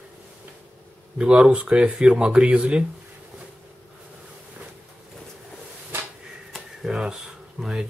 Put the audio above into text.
Белорусская фирма Гризли. Сейчас найдем.